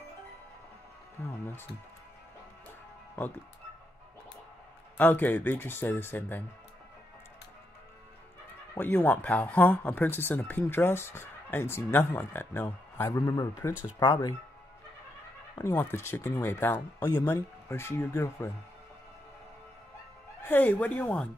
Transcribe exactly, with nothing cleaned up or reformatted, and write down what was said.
Oh, let's see. Well, okay, they just say the same thing. What you want, pal, huh? A princess in a pink dress? I ain't seen nothing like that, no. I remember a princess, probably. What do you want this chick anyway, pal? All your money, or is she your girlfriend? Hey, what do you want?